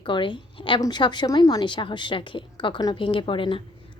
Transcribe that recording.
করে এবং সবসময় মনে সাহস রাখে, কখনো ভেঙে পড়ে না।